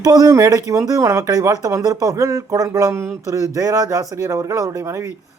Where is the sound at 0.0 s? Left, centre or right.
Right.